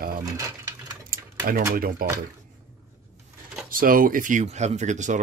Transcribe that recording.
I normally don't bother. So if you haven't figured this out